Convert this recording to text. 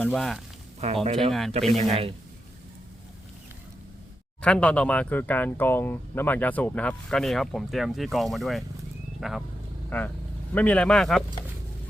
กันว่า พร้อมใช้งานเป็นยังไง ขั้นตอนต่อมาคือการกรองน้ำหมักยาสูบนะครับ ก็นี่ครับผมเตรียมที่กรองมาด้วย นะครับ ไม่มีอะไรมากครับ